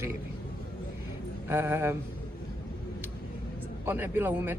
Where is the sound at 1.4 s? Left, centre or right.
Centre.